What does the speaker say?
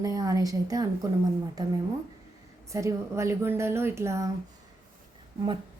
అనేసి అయితే అనుకున్నాం అనమాట మేము. సరే వలిగొండలో ఇట్లా.